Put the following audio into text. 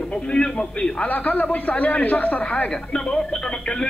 مصير مصير. على الأقل أبص عليها مش هخسر حاجة. أنا بقول لك ما اتكلمش.